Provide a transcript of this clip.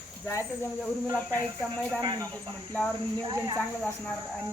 जायचं म्हणजे उर्मिला ताईचं मैदान म्हणजे म्हटल्यावर नियोजन चांगलंच असणार आणि.